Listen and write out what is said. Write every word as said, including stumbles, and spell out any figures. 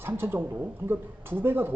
삼천 정도. 그러니까 두 배가 더.